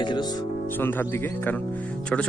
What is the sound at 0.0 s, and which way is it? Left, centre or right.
Music, centre.